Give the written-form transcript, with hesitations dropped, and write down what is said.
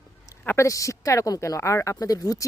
আপনাদের শিক্ষা এরকম কেন? আর আপনাদের রুচি।